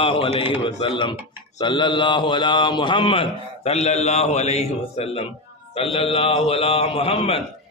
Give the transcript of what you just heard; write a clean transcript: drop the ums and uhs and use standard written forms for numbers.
अलैहि वसल्लम, सल्लल्लाहु अला मुहम्मद सल्लल्लाहु अलैहि वसल्लम, सल्लल्लाहु अला मुहम्मद।